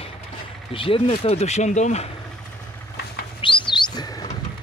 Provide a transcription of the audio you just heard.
Już jedne to dosiądą.